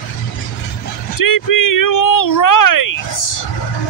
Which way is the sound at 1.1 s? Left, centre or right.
Left.